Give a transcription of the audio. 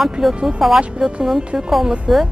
Pilotun, savaş pilotunun Türk olması.